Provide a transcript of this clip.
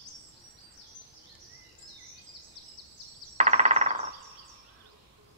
(no speech)